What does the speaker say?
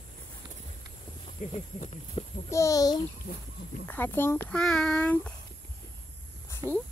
Yay! Cutting plant. See?